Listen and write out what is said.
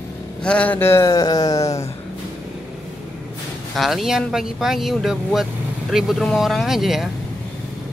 Ada. Kalian pagi-pagi udah buat ribut rumah orang aja ya.